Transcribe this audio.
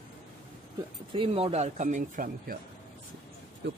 Three more are coming from here. You